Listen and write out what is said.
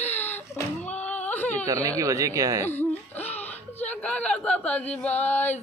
ये करने की वजह क्या है? शक्का करता था जी भाई।